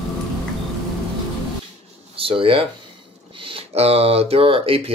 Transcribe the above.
So yeah, there are APIs.